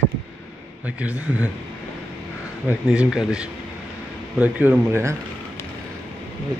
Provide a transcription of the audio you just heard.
Bak gördün mü? Bak Necim kardeşim. Bırakıyorum buraya. Bak.